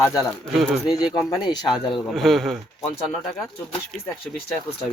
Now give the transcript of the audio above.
শাহজালাল, যে কোম্পানি, এই শাহজালাল কোম্পানি 55 টাকা, 24 পিস, 120 টাকা খুচরা।